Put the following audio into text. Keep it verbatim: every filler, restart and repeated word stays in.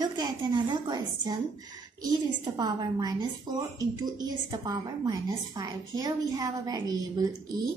Look at another question, e raised to the power minus four into e raised to the power minus five. Here we have a variable e.